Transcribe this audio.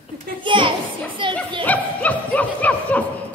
Yes, he says yes.